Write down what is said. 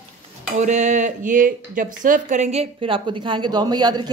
और ये जब सर्व करेंगे फिर आपको दिखाएंगे। दुआ में याद रखिए।